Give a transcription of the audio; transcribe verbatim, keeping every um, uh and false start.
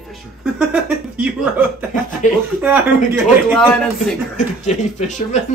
Fisherman. You wrote that. Gay, I'm gay. Hook, line, and sinker. Gay fisherman?